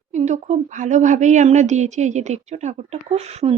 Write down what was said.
কিন্তু খুব ভালোভাবেই আমরা দিয়েছি। এই যে দেখছো ঠাকুরটা খুব সুন্দর।